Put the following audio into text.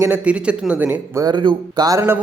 ഇങ്ങനെ തിരിച്ചെത്തുന്നതിന് വേറൊരു കാരണവും.